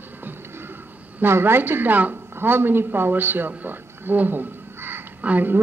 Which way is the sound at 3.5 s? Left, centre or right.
Right.